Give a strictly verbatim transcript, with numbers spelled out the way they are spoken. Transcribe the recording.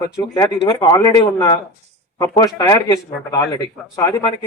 లేదా ఇదివరకు ఆల్రెడీ ఉన్న కంపోస్ట్ తయారు చేసి ఉంటుంది ఆల్రెడీ. సో అది మనకి.